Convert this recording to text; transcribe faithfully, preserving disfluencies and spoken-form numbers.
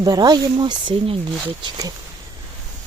Збираємо синьоніжечки.